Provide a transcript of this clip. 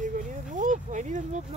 I need to move. I need to move.